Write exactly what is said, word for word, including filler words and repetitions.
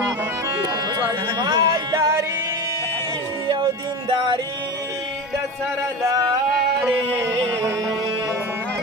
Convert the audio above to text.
مالداری او دینداری د سره لارې.